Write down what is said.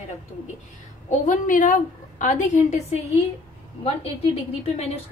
रख दूंगी। ओवन मेरा आधे घंटे से ही 180 डिग्री पे मैंने उसका।